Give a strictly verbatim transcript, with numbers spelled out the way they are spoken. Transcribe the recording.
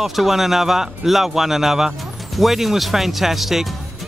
After one another, love one another. Wedding was fantastic.